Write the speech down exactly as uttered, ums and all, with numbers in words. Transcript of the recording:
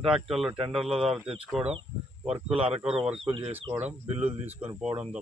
కాంట్రాక్టర్లు టెండర్ల ద్వారా తెచ్చుకోవడం, వర్కులు అరకొర వర్కులు చేసుకోవడం, బిల్లులు తీసుకొని పోవడం తప్ప.